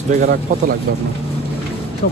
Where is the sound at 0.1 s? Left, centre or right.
Right.